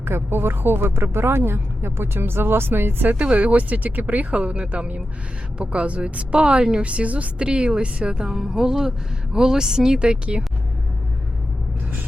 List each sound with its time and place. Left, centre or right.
0.0 s speech: right
3.3 s a woman's voice: right